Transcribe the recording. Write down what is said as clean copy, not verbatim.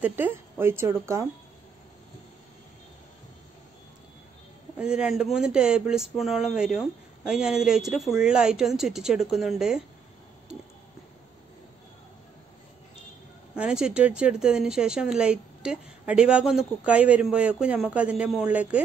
എടുത്തിട്ട് ഒഴിച്ചു കൊടുക്കാം. അത് 2-3 ടേബിൾ സ്പൂണോളം വരും. അത് ഞാനിതിൽ ഒഴിച്ചിട്ട് ഫുള്ളായിട്ട് ഒന്ന് ചുറ്റിച്ചെടുക്കുന്നുണ്ട്. അങ്ങനെ ചുറ്റിച്ചെടുത്തതിന് ശേഷം ലൈറ്റ് അടിഭാഗം ഒന്ന് കുക്കായി വരുമ്പോഴേക്കും നമുക്കതിന്റെ മുകളിലേക്ക്.